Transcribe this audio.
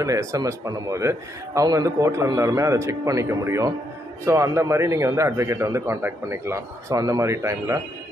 இல்லை எஸ்எம்எஸ் பண்ணும்போது அவங்க வந்து கோர்ட்டில் இருந்தாலுமே அதை செக் பண்ணிக்க முடியும். ஸோ அந்த மாதிரி நீங்கள் வந்து அட்வொகேட்டை வந்து காண்டாக்ட் பண்ணிக்கலாம். ஸோ அந்த மாதிரி டைமில்.